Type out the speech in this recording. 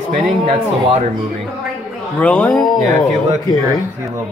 Spinning, that's the water moving. Really? Yeah, if you look, you can actually see a little.